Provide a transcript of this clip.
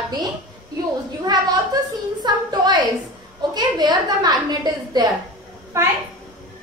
Being used. You have also seen some toys, okay, where the magnet is there. Fine.